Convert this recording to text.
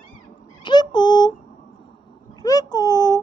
Chiku, Chiku.